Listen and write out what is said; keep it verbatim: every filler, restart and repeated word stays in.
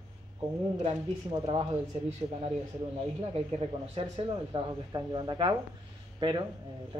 Con un grandísimo trabajo del Servicio Canario de Salud en la isla, que hay que reconocérselo, el trabajo que están llevando a cabo, pero eh, el